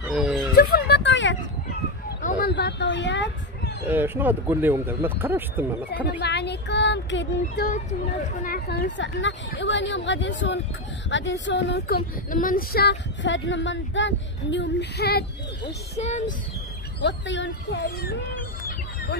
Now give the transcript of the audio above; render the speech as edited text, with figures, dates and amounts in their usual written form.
شوفوا البطويات، هما البطويات. شنو غتقول لهم دابا؟ ما تقربش تما، ما تقربش. السلام عليكم، كي نتو نتمنى تكونوا على خير ان شاء الله. ايوا اليوم غادي نصور لكم المنشا في هذا المنظر اليوم الحد والشمس والطيور كاينين.